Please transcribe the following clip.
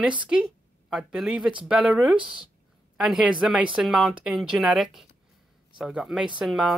Niski. I believe it's Belarus. And here's the Mason Mount in generic. So we got Mason Mount.